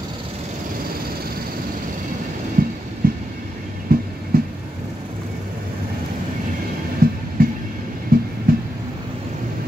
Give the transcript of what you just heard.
(no speech)